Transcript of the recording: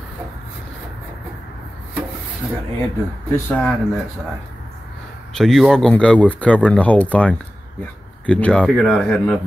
I got to add to this side and that side. So you are going to go with covering the whole thing. Yeah. Good job. I figured out I had enough.